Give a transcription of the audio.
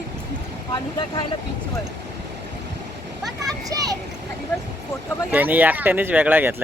फालुदा खायला बीचवर. खाली बस, फोटो बघ. त्यांनी एकट्यानेच वेगळा घेतला.